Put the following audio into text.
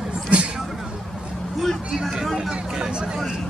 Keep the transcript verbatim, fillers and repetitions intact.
Última ronda para Nicole.